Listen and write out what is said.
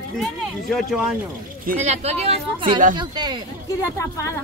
18 años. Sí. El actor lleva azúcar, sí, que usted. Quedé atrapada.